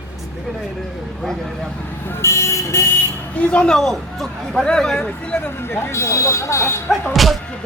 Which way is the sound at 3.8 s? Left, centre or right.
Centre.